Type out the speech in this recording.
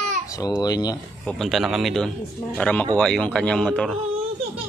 So ayun nga, pupunta na kami doon para makuha yung kanyang motor.